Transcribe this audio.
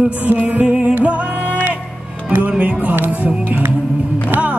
ทุกสิ่งดีร้ายล้วนมีความสำคัญ